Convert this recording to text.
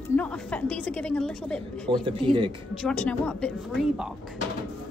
Not a these are giving a little bit orthopedic. Do you want to know what? A bit Reebok.